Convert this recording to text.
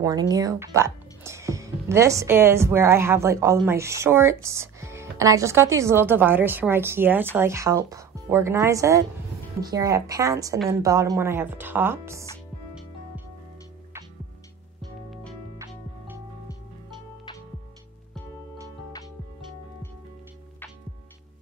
Warning you, but this is where I have like all of my shorts, and I just got these little dividers from IKEA to like help organize it. And here I have pants, and then bottom one I have tops.